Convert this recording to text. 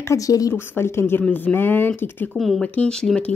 ديالي الوصفة اللي كندير من زمان كي قلت لكم، وما كاينش اللي ما.